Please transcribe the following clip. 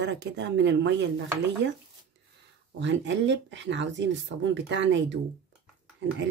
كده من المية المغلية وهنقلب. إحنا عاوزين الصابون بتاعنا يدوب. هنقلب.